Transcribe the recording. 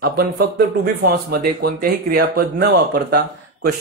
आपण फक्त to be फॉर्म्समध्ये कोणत्याही क्रियापद न वापरता.